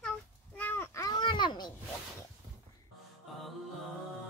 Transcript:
No, I wanna make video.